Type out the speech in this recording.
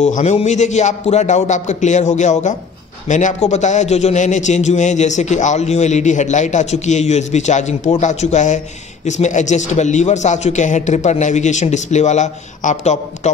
तो हमें उम्मीद है कि आप पूरा डाउट आपका क्लियर हो गया होगा। मैंने आपको बताया जो जो नए नए चेंज हुए हैं, जैसे कि all new LED headlight आ चुकी है, USB charging port आ चुका है, इसमें एडजस्टेबल लीवर्स आ चुके हैं, tripper navigation display वाला आप टॉप।